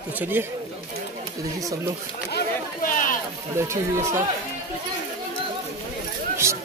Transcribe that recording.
तो चलिए, ये देखिए सब लोग बैठे हुए सब।